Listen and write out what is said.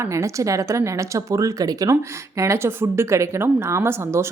நினச்ச நேரத்தில் நினச்ச பொருள் கிடைக்கணும், நினச்ச ஃபுட்டு கிடைக்கணும், நாம் சந்தோஷம்.